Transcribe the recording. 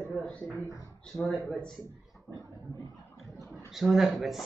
הספר שלי, שמונה קבצים. שמונה קבצים.